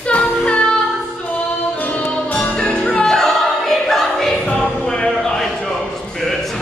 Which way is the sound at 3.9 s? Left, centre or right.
Centre.